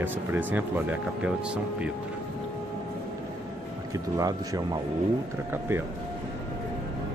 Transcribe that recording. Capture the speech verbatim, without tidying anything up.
Essa, por exemplo, olha, é a Capela de São Pedro. Aqui do lado já é uma outra capela.